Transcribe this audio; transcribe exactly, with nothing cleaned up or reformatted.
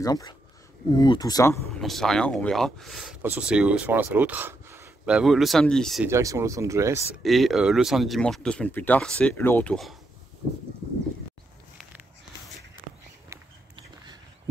Exemple, ou Toussaint, j'en sais rien, on verra. De toute façon, c'est soit l'un soit l'autre. Bah, le samedi, c'est direction Los Angeles, et euh, le samedi dimanche, deux semaines plus tard, c'est le retour.